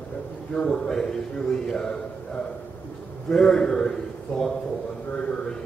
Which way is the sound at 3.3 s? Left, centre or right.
Centre.